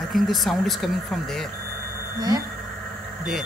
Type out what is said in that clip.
I think the sound is coming from there. Where? There.